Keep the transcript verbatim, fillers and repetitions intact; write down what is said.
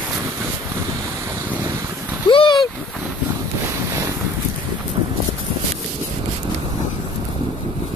Woo!